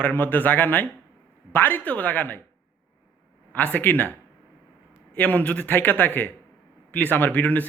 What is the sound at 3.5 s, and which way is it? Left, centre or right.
Speech, left.